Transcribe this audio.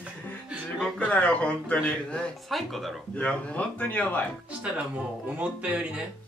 地獄だよ本当に。最高だろ。いや本当にやばい。したらもう思ったよりね。